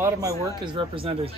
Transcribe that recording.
A lot of my work is represented